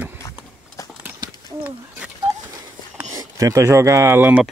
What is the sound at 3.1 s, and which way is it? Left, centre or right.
Speech, right.